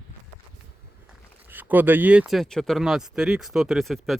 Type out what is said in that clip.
Шкода Єті, 14 рік, 135.